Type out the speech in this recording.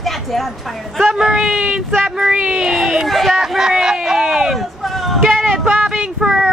That's it, I'm tired. Submarine, submarine, submarine! Get it bobbing for